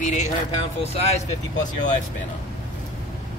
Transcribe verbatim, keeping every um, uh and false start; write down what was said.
To eight hundred pound full size, fifty plus year lifespan on.